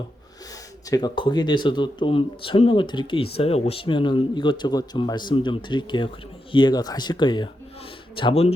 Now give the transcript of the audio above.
제가 거기에 대해서도 좀 설명을 드릴 게 있어요. 오시면은 이것저것 좀 말씀 좀 드릴게요. 그러면 이해가 가실 거예요. 자본주의.